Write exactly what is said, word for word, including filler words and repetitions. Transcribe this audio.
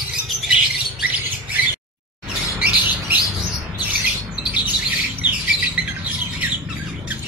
(no speech)